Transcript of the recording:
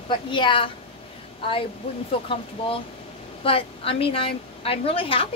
But yeah, I wouldn't feel comfortable. But I mean, I'm really happy.